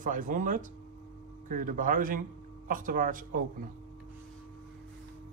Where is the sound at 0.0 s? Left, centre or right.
Right.